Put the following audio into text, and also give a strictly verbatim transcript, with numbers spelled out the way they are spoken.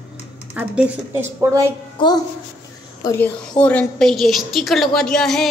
आप देख सकते हैं स्पोर्ट बाइक को। और ये हॉर्न पे ये स्टिकर लगवा दिया है।